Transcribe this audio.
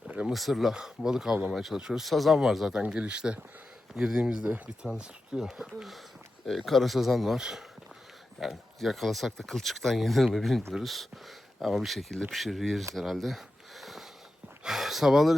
Mısırla balık avlamaya çalışıyoruz. Sazan var zaten gelişte. Girdiğimizde bir tanesi tutuyor. Kara sazan var. Yani yakalasak da kılçıktan yenir mi bilmiyoruz. Ama bir şekilde pişirir yeriz herhalde. Sabahları.